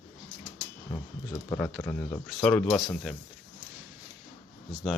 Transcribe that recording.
О, без оператора не добре. 42 см. Не знаю.